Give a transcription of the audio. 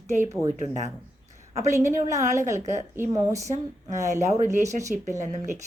ആയി പോയിട്ടുണ്ടാകും. അപ്പോൾ ഇങ്ങനെയുള്ള ആളുകൾക്ക് ഈ മോശം ലവ് റിലേഷൻഷിപ്പിൽ നിന്നും രക്ഷ.